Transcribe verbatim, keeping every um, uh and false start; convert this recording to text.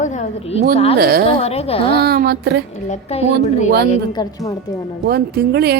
ಹೌದ್ರಿ. ಮುಂದೆ ಹೊರಗ ಹಾಂ, ಮತ್ತೆ ಲೆಕ್ಕ ಇಲ್ಲ ಬಿಡ್ರಿ ಇವಾಗ ಹೆಂಗ್ ಖರ್ಚು ಮಾಡ್ತೀವಿ ಅನ್ನೋದು. ಒಂದು ತಿಂಗಳು.